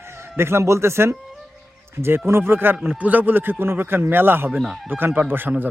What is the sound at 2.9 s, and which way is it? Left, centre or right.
Speech, right.